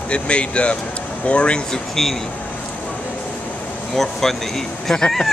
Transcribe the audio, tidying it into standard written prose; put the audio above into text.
It made boring zucchini more fun to eat.